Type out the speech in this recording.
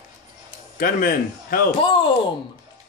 Gunman, help! Boom!